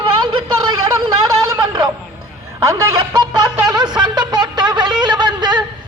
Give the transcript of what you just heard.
வாங்கி தர்ற இடம் நாடாளுமன்றம். அங்க எப்ப பார்த்தாலும் சண்டை போட்டு வெளியில வந்து.